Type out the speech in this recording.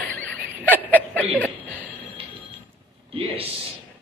Bring him. Yes.